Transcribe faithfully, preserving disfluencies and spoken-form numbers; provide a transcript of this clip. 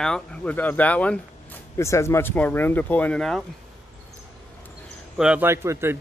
Out with of that one. This has much more room to pull in and out. But I like what they've